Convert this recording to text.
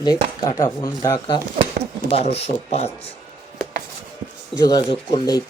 Lake, Katabon, Dhaka 1205। যোগাযোগ করলেই।